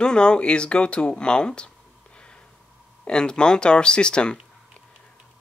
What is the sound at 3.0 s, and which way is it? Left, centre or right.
Speech, centre.